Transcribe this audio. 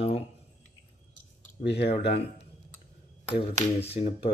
Now we have done everything is in a